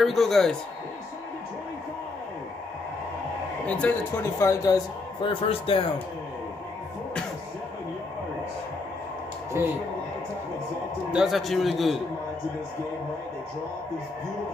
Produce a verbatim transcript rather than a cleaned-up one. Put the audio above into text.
Here we go, guys. Inside the twenty-five, guys, for a first down. Okay. That's actually really good.